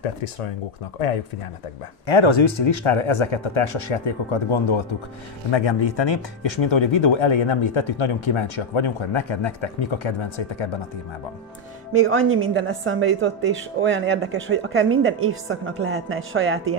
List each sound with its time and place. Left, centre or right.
2.0 s speech: left
5.9 s speech: left
12.1 s a woman's voice: right